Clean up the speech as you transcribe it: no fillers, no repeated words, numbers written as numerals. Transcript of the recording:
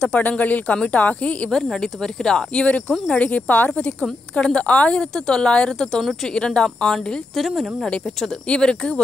படங்களில் கமிட் ஆகி இவர் நடித்து வருகிறார். இவருக்கும் நடிகை பார்வதிக்கும் கடந்த 1992ஆம் ஆண்டில் திருமணம் நடைபெற்றது. இவருக்கு